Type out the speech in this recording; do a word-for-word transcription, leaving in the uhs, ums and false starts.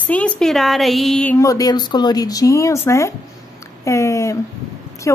Se inspirar aí em modelos coloridinhos, né? É, que eu